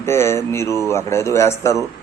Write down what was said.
అంటే మీరు అక్కడ ఏదో వేస్తారు.